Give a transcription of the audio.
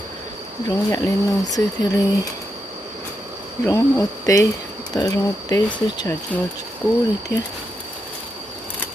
Rong dạ lên nó sư thì đi rong ô tê, tự rong ô tê sư trả cho cú đi thế.